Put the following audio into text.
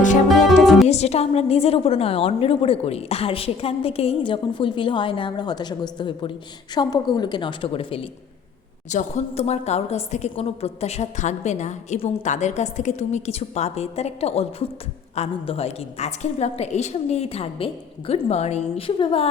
এমনই একটা জিনিস যেটা আমরা নিজের উপরে নয়, অন্যের উপরে করি, আর সেখান থেকেই যখন ফুলফিল হয় না আমরা হতাশাগ্রস্ত হয়ে পড়ি, সম্পর্কগুলোকে নষ্ট করে ফেলি। যখন তোমার কারোর কাছ থেকে কোনো প্রত্যাশা থাকবে না এবং তাদের কাছ থেকে তুমি কিছু পাবে, তার একটা অদ্ভুত আনন্দ হয়। কিন্তু আজকের ব্লগটা এইসব নিয়েই থাকবে। গুড মর্নিং, সুপ্রভাত।